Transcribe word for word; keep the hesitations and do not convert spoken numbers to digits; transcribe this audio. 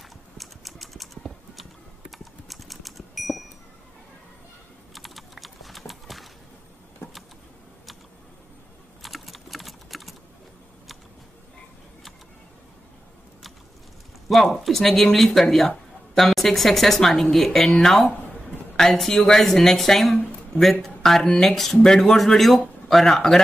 वाह, इसने game leave कर दिया, तो हम इसे एक सक्सेस मानेंगे। And now I will see you guys next time with our next Bed Wars video. और हाँ, अगर